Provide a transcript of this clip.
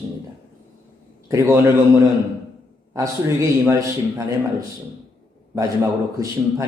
그리고 오늘 본문은 앗수르에게 임할 심판의 말씀, 마지막으로 그 심판.